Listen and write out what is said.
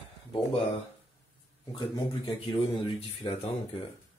Bon bah, concrètement, plus qu'un kilo et mon objectif il est atteint, donc.